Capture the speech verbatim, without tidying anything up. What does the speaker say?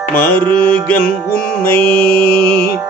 மருகன் உன்னை.